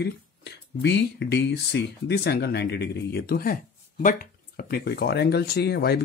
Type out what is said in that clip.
BDC, this angle 90 degree, ये तो है, बट अपने को एक और एंगल चाहिए। वाई?